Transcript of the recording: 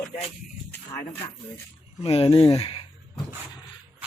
ได้ คลายน้ำหนักเลย ไม่นี่ไง